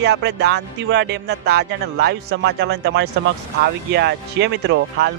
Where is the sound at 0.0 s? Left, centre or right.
Right.